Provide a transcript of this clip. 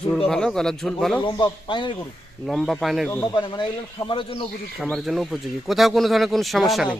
চুর ভালো, গলার ঝুল ভালো, লম্বা পাইনের গরু। লম্বা পানের গরু, লম্বা পাইনের মানে এগুলো খামারের জন্য উপযুক্ত। খামারের জন্য উপযোগী। কোথাও কোনো ধরনের কোনো সমস্যা নেই।